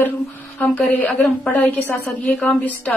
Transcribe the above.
हम करें, अगर हम पढ़ाई के साथ साथ ये काम भी।